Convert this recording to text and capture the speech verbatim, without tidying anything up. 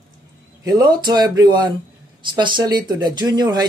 Hello to everyone, especially to the junior high.